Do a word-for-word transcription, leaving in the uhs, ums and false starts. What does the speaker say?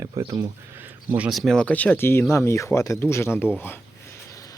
Поэтому можна смело качати, і нам її хватить дуже надовго.